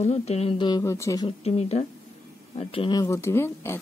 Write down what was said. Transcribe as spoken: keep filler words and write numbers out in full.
হলো ট্রেনের দৈর্ঘ্য ছেষট্টি মিটার আর ট্রেনের গতিবেগ।